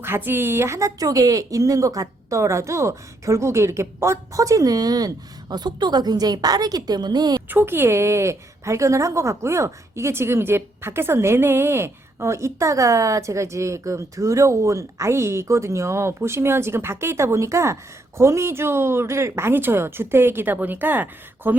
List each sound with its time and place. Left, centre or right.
0.0 s a woman's voice: right
7.5 s a woman's voice: right